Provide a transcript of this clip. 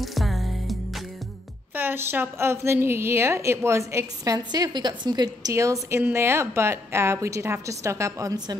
First shop of the new year. It was expensive. We got some good deals in there, but we did have to stock up on some